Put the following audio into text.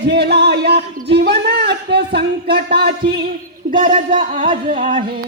झेलाया जीवनात संकटाची गरज आज आहे.